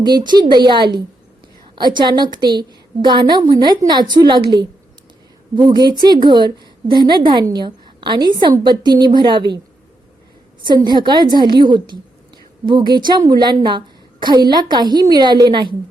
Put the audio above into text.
भोगेची दया आली. अचानक ते गाणं म्हणत नाचू लागले. भोगेचे घर धनधान्य आणि संपत्तीने भरावे. संध्याकाळ झाली होती. भोगेच्या मुलांना खायला काही मिळाले नाही.